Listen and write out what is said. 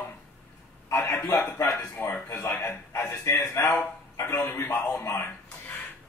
I do have to practice more because, like, as it stands now, I can only read my own mind.